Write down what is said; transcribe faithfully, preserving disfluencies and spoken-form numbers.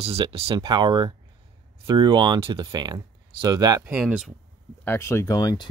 It to send power through onto the fan. So that pin is actually going to